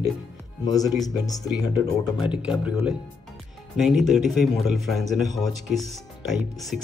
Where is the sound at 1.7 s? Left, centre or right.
Centre.